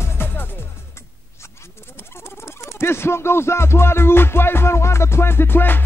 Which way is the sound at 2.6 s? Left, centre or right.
Left.